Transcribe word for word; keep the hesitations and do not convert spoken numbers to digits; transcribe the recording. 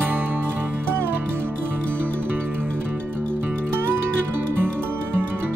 (no speech)